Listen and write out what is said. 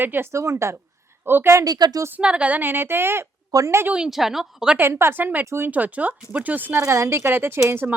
చేస్తూ ఉంటారు. ఓకే అండి, ఇక్కడ చూస్తున్నారు కదా, నేనైతే కొన్నే చూపించాను, ఒక 10% మీరు చూపించవచ్చు. ఇప్పుడు చూస్తున్నారు కదండి, ఇక్కడైతే చైన్స్.